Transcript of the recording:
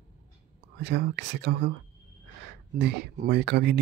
हो जाओ, किसी का हो नहीं, मैं का भी नहीं।